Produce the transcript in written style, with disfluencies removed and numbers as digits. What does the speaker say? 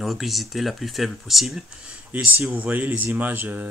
Rugosité la plus faible possible. Et ici, vous voyez les images.